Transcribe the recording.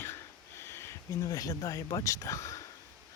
Він виглядає, бачите?